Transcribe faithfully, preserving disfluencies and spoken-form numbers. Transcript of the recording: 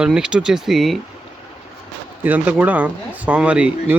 Next వచ్చేసి ఇదంతా కూడా స్వామివారి.